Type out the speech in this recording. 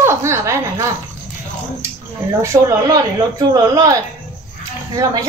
Loj na pab na no. Los sau los loj, los tsu los loj, los mas.